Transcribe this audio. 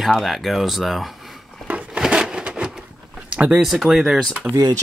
How that goes though. Basically, there's a VHS.